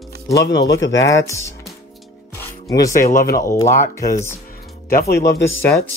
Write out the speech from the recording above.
Loving the look of that. I'm gonna say loving it a lot because definitely love this set.